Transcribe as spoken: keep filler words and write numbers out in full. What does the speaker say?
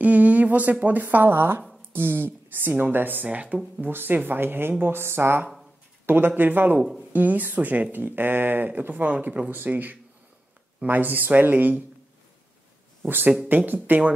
E você pode falar que se não der certo, você vai reembolsar todo aquele valor. Isso, gente, é, eu tô falando aqui pra vocês, mas isso é lei. Você tem que ter uma